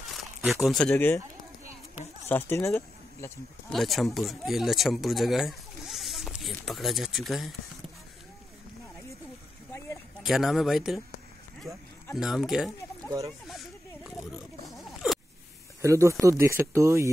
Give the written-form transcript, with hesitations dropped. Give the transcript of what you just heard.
ये कौन सा जगह है? शास्त्री नगर, लछमपुर। ये लछमपुर जगह है। ये पकड़ा जा चुका है। क्या नाम है भाई तेरा? क्या नाम क्या है? गौरव। गौरव। हेलो दोस्तों, देख सकते हो।